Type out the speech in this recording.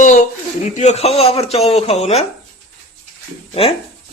রুটিও খাবো আবার চপও খাবো না? হ্যাঁ।